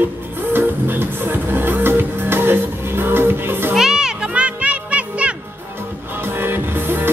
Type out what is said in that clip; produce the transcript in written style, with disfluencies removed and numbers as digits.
Kumwail kaipeseng.